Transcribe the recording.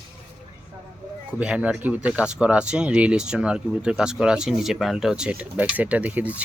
খুবই হ্যান্ড ওয়ার্কের ভিতরে কাজ করা আছে, রিয়েল স্টোন ওয়ার্কের ভিতরে কাজ করা আছে। নিচে প্যানেলটা হচ্ছে এটা, ব্যাক সাইডটা দেখিয়ে দিচ্ছি।